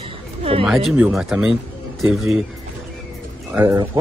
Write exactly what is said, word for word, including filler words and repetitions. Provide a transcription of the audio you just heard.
Foi mais de mil, mas também teve... É,